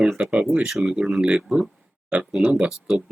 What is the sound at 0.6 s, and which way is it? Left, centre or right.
Speech, centre.